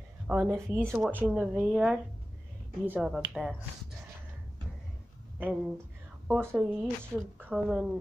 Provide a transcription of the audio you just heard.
Oh, and if you're watching the video, you are the best. And also, you should comment.